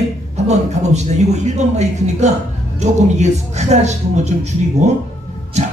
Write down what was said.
한번 가봅시다. 이거 1번 마이크니까 조금 이게 크다 싶으면 좀 줄이고. 자.